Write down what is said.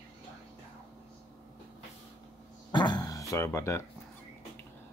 Sorry about that.